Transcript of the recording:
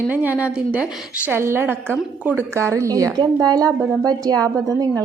പിന്നെ ഞാൻ അതിന്റെ ഷെല്ലടക്കം കൊടുക്കാറില്ല. എനിക്ക് എന്തായാലും അബദ്ധം പറ്റിയ ആ അബദ്ധം നിങ്ങൾ.